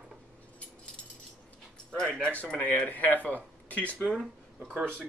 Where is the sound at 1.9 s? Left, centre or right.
Centre.